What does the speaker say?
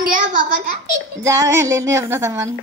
गया पापा का। जा रहे हैं लेने अपना सामान।